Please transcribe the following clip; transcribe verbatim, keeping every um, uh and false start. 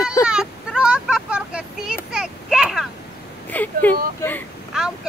La tropa porque sí se quejan. Aunque